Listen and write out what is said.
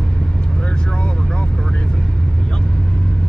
There's your Oliver golf cart, Ethan. Yep.